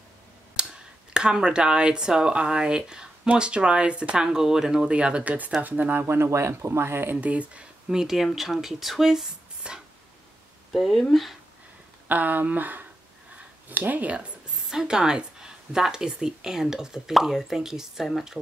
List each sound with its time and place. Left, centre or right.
0.6 s speech: centre
4.9 s speech: right
6.0 s speech: right
7.2 s speech: right
7.9 s speech: centre
9.6 s a sound: right
10.7 s speech: centre
12.1 s speech: right
14.6 s speech: centre